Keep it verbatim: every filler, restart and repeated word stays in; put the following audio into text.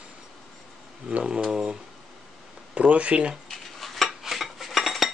Нам, профиль.